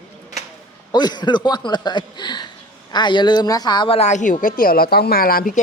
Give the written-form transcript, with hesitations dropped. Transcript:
อุ้ยล่วงเลย อย่าลืมนะคะ เวลาหิวก๋วยเตี๋ยวเราต้องมาร้านพี่เก